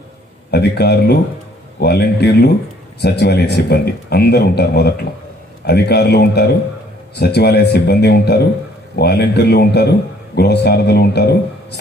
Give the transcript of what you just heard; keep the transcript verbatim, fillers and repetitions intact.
అధికారులు, వాలంటీర్లు, సచివాలయ సిబ్బంది అందరూ ఉంటారు. మొదట్లో అధికారులు ఉంటారు, సచివాలయ సిబ్బంది ఉంటారు, వాలంటీర్లు ఉంటారు, గృహ సారథులు ఉంటారు.